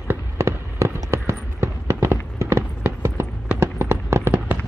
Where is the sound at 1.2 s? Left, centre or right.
Right.